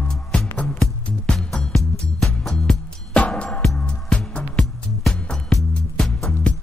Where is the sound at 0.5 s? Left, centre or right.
Left.